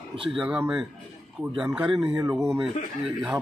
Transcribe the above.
उसी जगह में को जानकारी नहीं है लोगों में कि यहाँ।